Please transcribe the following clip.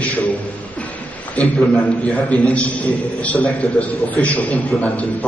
You have been selected as the official implementing.